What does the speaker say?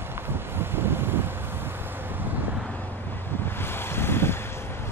(no speech)